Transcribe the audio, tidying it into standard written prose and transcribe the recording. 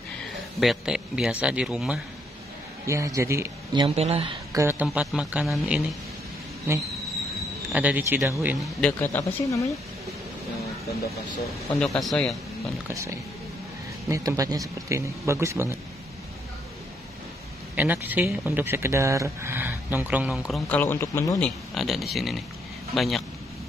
Bete biasa di rumah. Ya, jadi nyampelah ke tempat makanan ini. Nih, ada di Cidahu ini. Dekat apa sih namanya? Pondok Kaso. Pondok Kaso ya, Pondok Kaso ya. Ini tempatnya seperti ini, bagus banget. Enak sih untuk sekedar nongkrong-nongkrong. Kalau untuk menu nih ada di sini nih, banyak.